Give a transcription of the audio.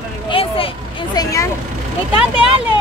Enseñar. Quítate, Ale.